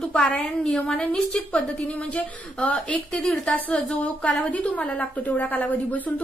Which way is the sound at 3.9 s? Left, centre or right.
Left.